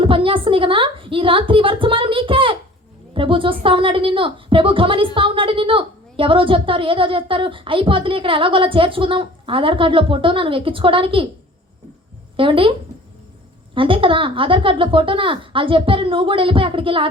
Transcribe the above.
పనిచేస్తుంది కదా. ఈ రాత్రి వర్తమానం నీకే. ప్రభు చూస్తా ఉన్నాడు నిన్ను, ప్రభు గమనిస్తా ఉన్నాడు నిన్ను. ఎవరో చెప్తారు, ఏదో చేస్తారు, అయిపోద్ది, ఇక్కడ ఎలాగోలా చేర్చుకుందాం. ఆధార్ కార్డులో ఫోటో నన్ను ఎక్కించుకోవడానికి ఏమండి, అంతే కదా. ఆధార్ కార్డులో ఫోటోనా వాళ్ళు చెప్పారు, నువ్వు కూడా వెళ్ళిపోయి అక్కడికి వెళ్ళి.